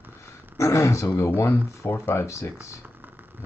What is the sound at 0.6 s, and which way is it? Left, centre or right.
Speech, left.